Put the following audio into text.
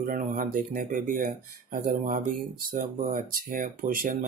वहाँ देखने पे भी अगर वहाँ भी सब अच्छे पोजीशन में।